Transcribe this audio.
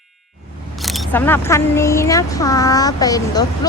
สำหรับคันนี้นะคะเป็นรถ